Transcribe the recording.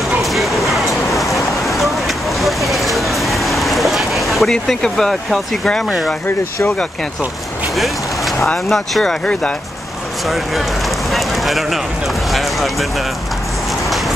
What do you think of Kelsey Grammer? I heard his show got canceled. Did? I'm not sure. I heard that. Sorry to hear that. I don't know. I've been.